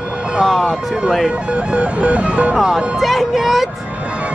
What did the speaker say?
Ah, oh, too late. Ah, oh, dang it!